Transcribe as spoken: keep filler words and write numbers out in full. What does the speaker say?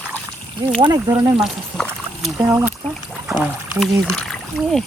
এই অনেক ধরনের মাছ আছে, দেখো মাছটা। এই যে, এই যে।